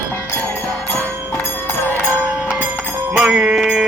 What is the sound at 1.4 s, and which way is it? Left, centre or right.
Music, left.